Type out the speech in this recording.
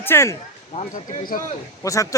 দাম চাচ্ছি 75। 75।